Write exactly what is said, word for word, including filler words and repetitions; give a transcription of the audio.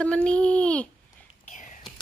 Temen nih.